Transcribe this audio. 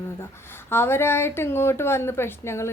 അവരായിട്ട് ഇങ്ങോട്ട് വന്ന് പ്രശ്നങ്ങൾ.